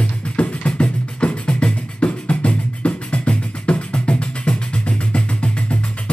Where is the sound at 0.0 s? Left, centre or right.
Left.